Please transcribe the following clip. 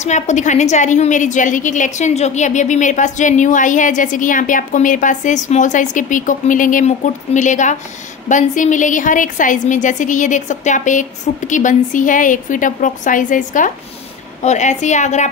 मैं आपको दिखाने जा रही हूँ मेरी ज्वेलरी की कलेक्शन जो कि अभी अभी मेरे पास जो है न्यू आई है। जैसे कि यहाँ पे आपको मेरे पास से स्मॉल साइज़ के पीकॉक मिलेंगे, मुकुट मिलेगा, बंसी मिलेगी हर एक साइज़ में। जैसे कि ये देख सकते हो आप, 1 फुट की बंसी है, 1 feet approx size है इसका। और ऐसे ही अगर आप